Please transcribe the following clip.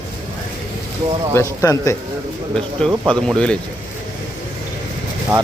Best అంతే, best 13,000 వేసారు.